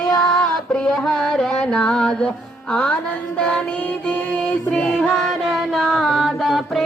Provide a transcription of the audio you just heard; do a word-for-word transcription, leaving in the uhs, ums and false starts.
ప్రియహరనాథ ఆనంద నిధి శ్రీహరనాథ.